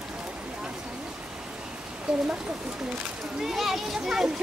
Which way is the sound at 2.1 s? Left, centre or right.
Centre.